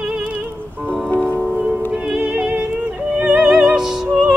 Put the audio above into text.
Denn er